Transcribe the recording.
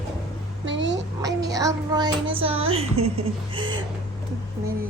ในนี้ไม่มีอะไรนะจ๊ะ ในนี้